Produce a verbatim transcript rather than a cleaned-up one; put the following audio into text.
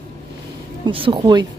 Он сухой.